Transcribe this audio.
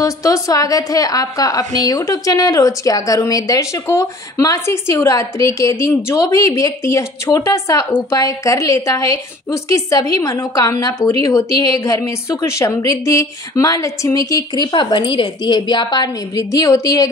दोस्तों, स्वागत है आपका अपने YouTube channel रोज क्या करूं में। दर्शकों, मासिक शिवरात्रि के दिन जो भी व्यक्ति यह छोटा सा उपाय कर लेता है उसकी सभी मनोकामना पूरी होती है। घर में सुख समृद्धि, माँ लक्ष्मी की कृपा बनी रहती है, व्यापार में वृद्धि होती है।